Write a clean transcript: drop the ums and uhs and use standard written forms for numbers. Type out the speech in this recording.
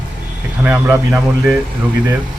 এখানে আমরা বিনামূল্যে রোগীদের